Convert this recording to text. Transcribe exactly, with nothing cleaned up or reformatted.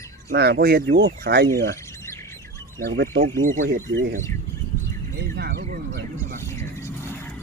หน้าพ่อเฮ็ดอยู่ขายเหยื่อ แล้วก็ไปตกดูพ่อเฮ็ดอยู่นี่ครับ เอ้ยหน้าบ่เบิ่งข่อยมันสมัครที่ไหน